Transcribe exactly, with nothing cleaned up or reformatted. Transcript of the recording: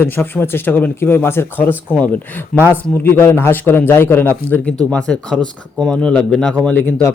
সবসময় চেষ্টা করবেন কীভাবে মাছের খরচ কমাবেন। মাছ মুরগি করেন, হাঁস করেন, যাই করেন, আপনাদের কিন্তু মাছের খরচ কমানো লাগবে, না কমালে কিন্তু।